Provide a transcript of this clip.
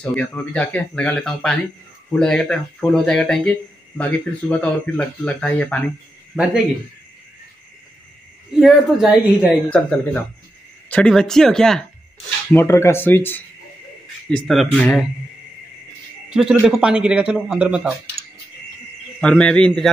हो गया। तो अभी जाके लगा लेता हूँ पानी, फुल हो जाएगा टैंकी। बाकी फिर सुबह तो और फिर लगता ही है पानी। भर जाएगी ये तो, जाएगी ही जाएगी। चल चल के जाओ। छोटी बच्ची हो क्या? मोटर का स्विच इस तरफ में है। चलो चलो देखो पानी गिरेगा, चलो अंदर मत आओ। और मैं अभी इंतजार।